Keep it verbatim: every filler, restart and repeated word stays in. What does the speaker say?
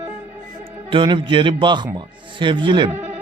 Dönüb geri baxma, sevgilim.